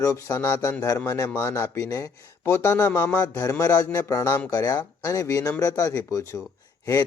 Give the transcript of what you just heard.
રૂપ સનાતન ધર્મને માન આપીને પોતાના મામા ધર્મરાજને પ્રણામ કર્યા અને વિનમ્રતાથી પૂછ્યું, હે